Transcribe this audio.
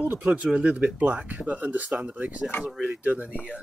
All the plugs are a little bit black, but understandably, because it hasn't really done any